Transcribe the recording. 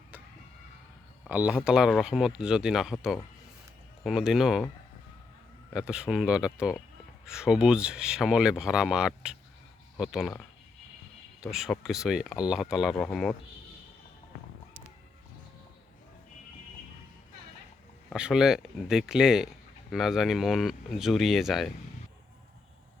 আল্লাহ তাআলার রহমত যদি না হতো, কোনোদিনও এত সুন্দর, এত সবুজ শ্যামলে ভরা মাঠ হতো না। তো সব কিছুই আল্লাহ তাআলার রহমত। আসলে দেখলে না জানি মন জুড়িয়ে যায়।